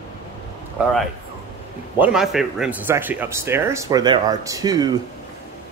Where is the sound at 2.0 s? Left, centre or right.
Centre.